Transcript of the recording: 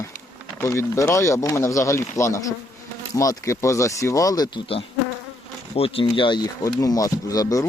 Повідбираю, або в мене взагалі в планах, щоб матки позасівали тут. Потім я їх одну матку заберу.